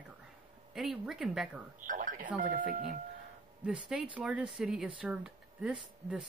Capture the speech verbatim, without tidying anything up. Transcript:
Eddie Rickenbacker. It sounds like a fake name. The state's largest city is served this the.